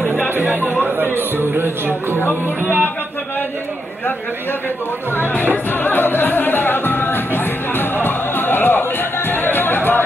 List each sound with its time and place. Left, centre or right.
0.3 s speech: right
2.1 s speech: left
2.6 s speech: right
5.1 s speech: left
5.7 s music: left